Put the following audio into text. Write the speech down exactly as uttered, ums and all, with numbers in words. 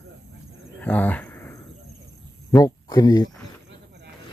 อ่า ยกขึ้นอีก